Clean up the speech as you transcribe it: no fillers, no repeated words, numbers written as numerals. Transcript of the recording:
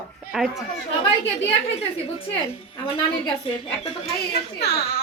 আচ্ছা, সবাইকে দিয়ে খাইতেছি, বুঝছেন? আমার নানির কাছে একটা তো খাই যাচ্ছি।